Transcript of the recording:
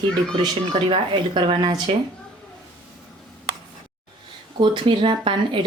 Decoration કરવા add કરવાના છે. કોથમીરના પાન એડ.